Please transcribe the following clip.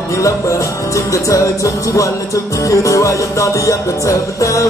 ยังละเมอถึงแต่เธอทุกทุกวันและทุกทุกคืนไม่ว่ายามนอนหรือยามกับเธอมันน่า